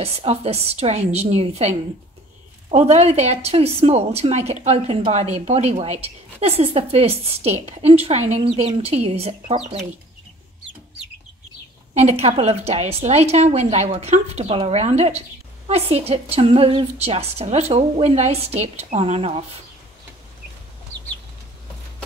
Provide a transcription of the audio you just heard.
Of this strange new thing. Although they are too small to make it open by their body weight, this is the first step in training them to use it properly. And a couple of days later, when they were comfortable around it, I set it to move just a little when they stepped on and off.